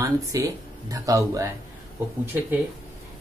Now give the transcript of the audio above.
से ढका हुआ है। वो पूछे थे।